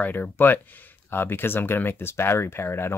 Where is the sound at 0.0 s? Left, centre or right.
Left.